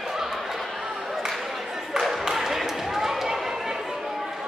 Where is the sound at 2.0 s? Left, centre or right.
Centre.